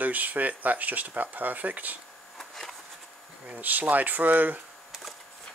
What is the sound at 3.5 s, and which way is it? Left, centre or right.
Speech, right.